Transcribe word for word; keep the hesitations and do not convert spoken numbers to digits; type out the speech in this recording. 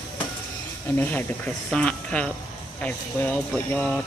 And they had the croissant cup as well. But y'all,